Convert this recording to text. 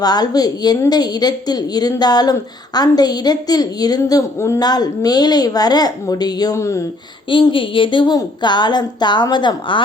வாழ்வு எந்த இடத்தில் இருந்தாலும் அந்த இடத்தில் இருந்தும் உன்னால் மேலே வர முடியும். இங்கு எதுவும் காலம் தாமதம்.